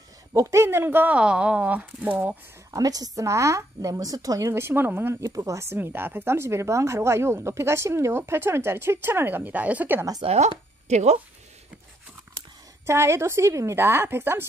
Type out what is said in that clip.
목대 있는 거, 뭐, 아메치스나, 네, 문스톤 이런 거 심어놓으면 이쁠 것 같습니다. 131번 가로가 6, 높이가 16, 8,000원짜리 7,000원에 갑니다. 6개 남았어요. 그리고, 자, 얘도 수입입니다.